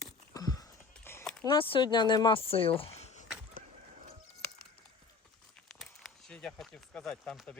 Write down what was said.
У нас сьогодні нема сил. Ще я хотів сказати, там тобі.